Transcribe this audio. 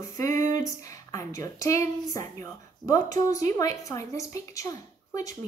Foods and your tins and your bottles, you might find this picture, which